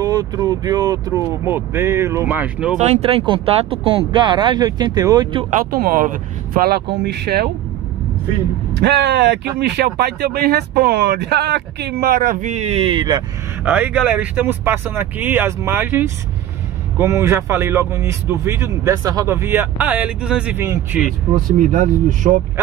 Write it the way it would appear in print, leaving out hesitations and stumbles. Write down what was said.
Outro de outro modelo mais novo. Só entrar em contato com Garagem 88 Automóvel. Falar com o Michel Filho. É, que o Michel Pai também responde. Ah, que maravilha! Aí, galera, estamos passando aqui as margens, como já falei logo no início do vídeo, dessa rodovia AL220. As proximidades do shopping.